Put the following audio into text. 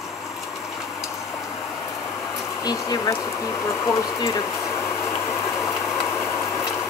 Easy recipe for poor students.